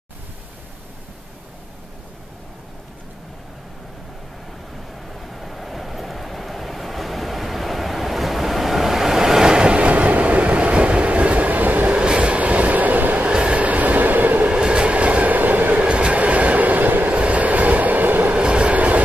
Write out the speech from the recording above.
(no speech)